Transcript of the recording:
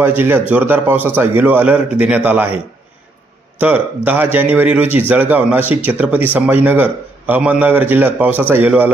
जिल्ह्यात जोरदार पावसाचा येलो अलर्ट देण्यात आला आहे. तर 10 जानेवारी रोजी जळगाव, नाशिक, छत्रपती संभाजीनगर, अहमदनगर जिल्ह्यात पावसाचा येलो अलर्ट.